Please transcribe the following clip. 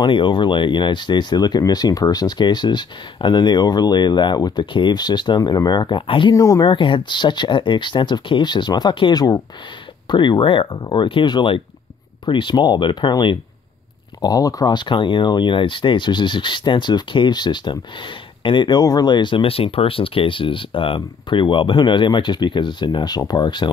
Funny overlay, United States. They look at missing persons cases, and then they overlay that with the cave system in America. I didn't know America had such an extensive cave system. I thought caves were pretty rare, or the caves were like pretty small, but apparently all across continental United States, there's this extensive cave system, and it overlays the missing persons cases pretty well. But who knows? It might just be because it's in national parks and